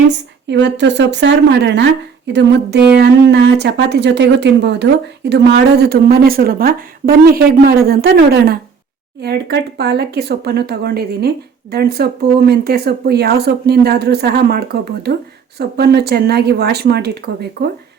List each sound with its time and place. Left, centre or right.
0.1 s a woman's voice: right